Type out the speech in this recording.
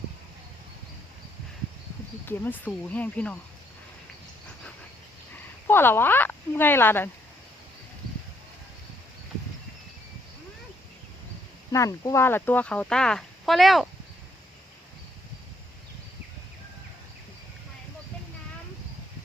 พี่เก๋มันสูแห้งพี่น้อง พ่อละวะไงล่ะนั่น นั่นกูว่าละตัวเขาตาพอแล้ว บ่เป็นน้ำ